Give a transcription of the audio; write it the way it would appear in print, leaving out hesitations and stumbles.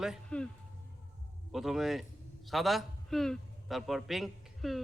প্রথমে সাদা, তারপর পিঙ্ক,